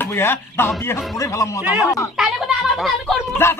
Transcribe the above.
বইয়া দাও দিয়ে পড়ে ফেলাম। তাহলে কোথায় আমার আমি করব। যা।